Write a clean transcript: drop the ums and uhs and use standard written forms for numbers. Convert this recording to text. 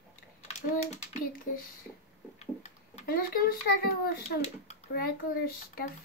I'm gonna get this. I'm just gonna start out with some regular stuff.